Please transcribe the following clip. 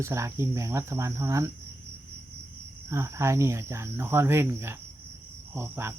สลากกินแบ่งรัฐบาลเท่านั้น ท้ายนี้อาจารย์นครเพ็ญก็ ขอฝาก